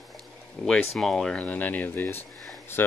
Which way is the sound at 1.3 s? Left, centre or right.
Centre.